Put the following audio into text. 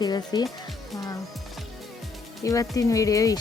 ತಿಳಿಸಿ. ಇವತ್ತಿನ ವಿಡಿಯೋ.